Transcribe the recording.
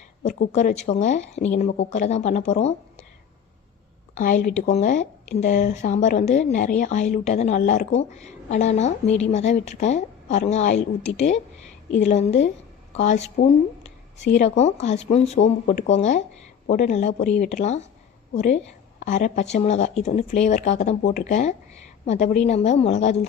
ஒரு குக்கர் வச்சுக்கோங்க. இன்றைக்கி நம்ம குக்கரில் தான் பண்ண போகிறோம். ஆயில் விட்டுக்கோங்க. இந்த சாம்பார் வந்து நிறைய ஆயில் விட்டால் தான் நல்லாயிருக்கும். ஆனால் நான் மீடியமாக தான் விட்டுருக்கேன். பாருங்கள், ஆயில் ஊற்றிட்டு இதில் வந்து 1/4 ஸ்பூன் சீரகம், 1/4 ஸ்பூன் சோம்பு போட்டுக்கோங்க. போட்டு நல்லா பொரிய விட்டுடலாம். ஒரு அரை பச்சை மிளகா, இது வந்து ஃப்ளேவருக்காக தான் போட்டிருக்கேன். மற்றபடி நம்ம மிளகாத்தூள்.